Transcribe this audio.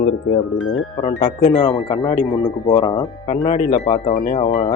இருக்கு அப்படின்னு. அப்புறம் டக்குன்னு அவன் கண்ணாடி முன்னுக்கு போறான். கண்ணாடியில பார்த்தவொடனே அவன்